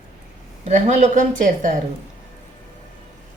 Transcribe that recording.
బ్రహ్మలోకం చేరతారు.